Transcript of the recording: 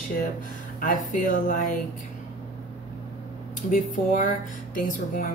I feel like before things were going